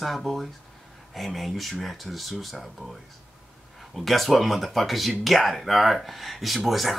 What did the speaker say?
Boys? Hey man, you should react to the Suicide Boys. Well, guess what, motherfuckers? You got it, alright? It's your boy Zach.